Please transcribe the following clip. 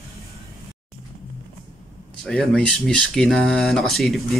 So ayan, may Smiski na nakasilip dito.